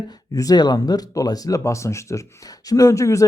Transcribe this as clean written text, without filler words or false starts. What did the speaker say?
Yüzey alanıdır. Dolayısıyla basınçtır. Şimdi önce yüzey